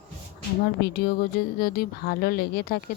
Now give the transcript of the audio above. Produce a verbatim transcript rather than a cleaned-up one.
আমার ভিডিওগুলো যদি ভালো লেগে থাকে।